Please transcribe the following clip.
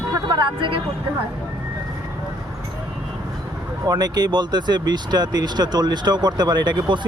হয়তো বা রাত জেগে করতে হয়। অনেকেই বলতেছে 20টা, 30টা, 40টাও করতে পারে, এটা কি পসিবল?